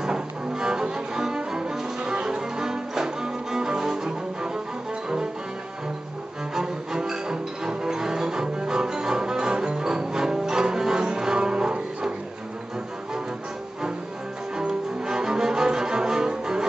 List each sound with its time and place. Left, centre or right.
0.0 s cello: centre
6.5 s music: centre
14.7 s cello: centre